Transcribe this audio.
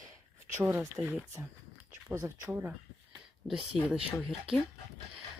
Вчора, здається, чи позавчора досіяли ще огірки.